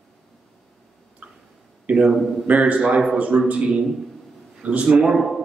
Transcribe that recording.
You know, Mary's life was routine. It was normal.